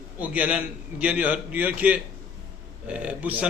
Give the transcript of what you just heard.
O gelen geliyor, diyor ki bu sana.